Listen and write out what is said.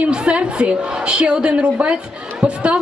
Серці ще один рубець поставив.